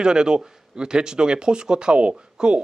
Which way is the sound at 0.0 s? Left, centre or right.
Centre.